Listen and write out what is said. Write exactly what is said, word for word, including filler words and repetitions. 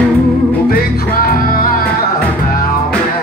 Well, they cry about that.